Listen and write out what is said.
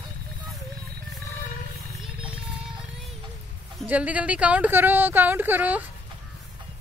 जल्दी जल्दी काउंट करो, काउंट करो।